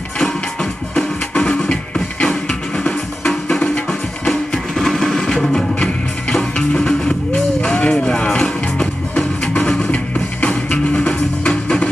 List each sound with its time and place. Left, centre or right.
0.2 s music: centre
3.3 s music: centre